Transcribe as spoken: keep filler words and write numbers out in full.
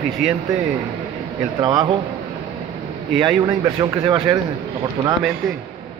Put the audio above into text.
Eficiente el trabajo y hay una inversión que se va a hacer, afortunadamente.